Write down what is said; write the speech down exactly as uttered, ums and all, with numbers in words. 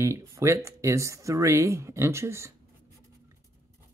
The width is three inches.